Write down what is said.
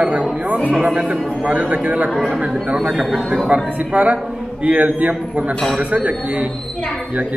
Reunión, solamente pues varios de aquí de la colonia me invitaron a que participara y el tiempo pues me favoreció y aquí.